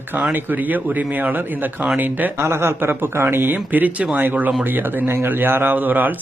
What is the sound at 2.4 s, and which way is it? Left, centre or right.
A man's voice, right.